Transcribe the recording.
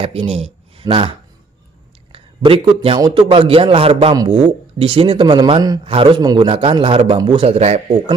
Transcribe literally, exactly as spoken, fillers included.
F ini. Nah, berikutnya untuk bagian lahar bambu, di sini teman-teman harus menggunakan lahar bambu Satria F U.